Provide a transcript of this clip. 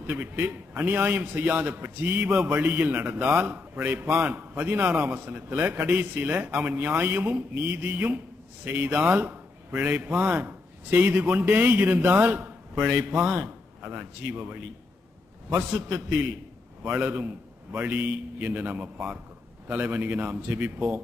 விட்டு அநியாயம் செய்யாத ஜீவ வழியில் நடந்தால் பிழைப்பான். 16ஆம் வசனத்துல கடைசியில அவன் நியாயமும் நீதியும் செய்தால் பிழைப்பான், செய்து கொண்டே இருந்தால் பிழைப்பான். அதான் ஜீவ வழி, பரிசுத்தத்தில் வளரும் வழி என்று நாம பார்க்கிறோம். தலைவனுக்கு நாம் ஜெபிப்போம்.